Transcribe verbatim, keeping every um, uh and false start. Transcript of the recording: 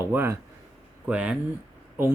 ว่า แขวนองค์